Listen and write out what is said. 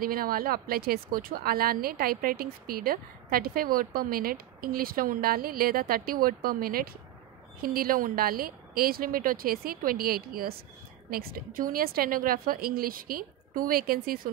చదివిన వాళ్ళు అప్లై చేసుకోవచ్చు. అలానే type writing speed 35 word per minute ఇంగ్లీష్లో ఉండాలి, లేదా 30 word per minute హిందీలో ఉండాలి. ఏజ్ లిమిట్ వచ్చేసి 28 years. Next junior stenographer ఇంగ్లీష్కి 2 vacancies.